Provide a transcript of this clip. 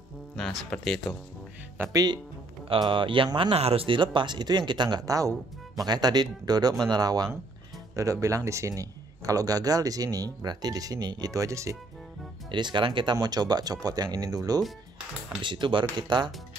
Nah, seperti itu. Tapi yang mana harus dilepas itu yang kita nggak tahu. Makanya tadi Dodok menerawang, Dodok bilang di sini. Kalau gagal di sini, berarti di sini. Itu aja sih. Jadi sekarang kita mau coba copot yang ini dulu. Habis itu baru kita